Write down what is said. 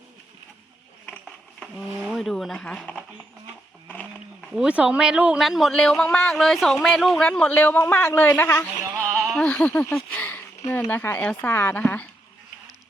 โอ้ยดูนะคะ อุ้ยสองแม่ลูกนั้นหมดเร็วมากๆเลยสองแม่ลูกนั้นหมดเร็วมากๆเลยนะคะ นี่นนะคะ เอลซ่านะคะ